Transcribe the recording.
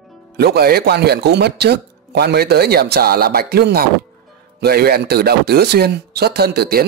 Lúc ấy quan huyện cũ mất chức, quan mới tới nhiệm sở là Bạch Lương Ngọc, người huyện Tử Đồng Tứ Xuyên, xuất thân từ Tiến.